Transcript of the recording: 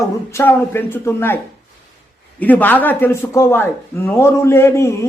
వృక్షాలను పెంచుతున్నాయి. ఇది బాగా తెలుసుకోవాలి. నోరు లేని